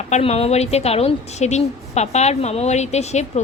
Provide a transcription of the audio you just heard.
পাপার মামা বাড়িতে, কারণ সেদিন পাপার মামা বাড়িতে সে।